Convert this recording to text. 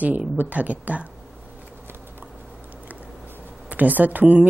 못하겠다. 그래서.